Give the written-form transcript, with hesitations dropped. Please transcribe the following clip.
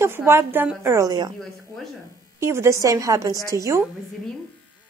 Have wiped them earlier. If the same happens to you,